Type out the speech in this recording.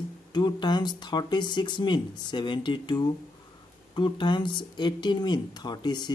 2 times 36 mean 72, 2 times 18 mean 36।